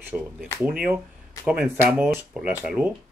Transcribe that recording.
8 de junio. Comenzamos por la salud.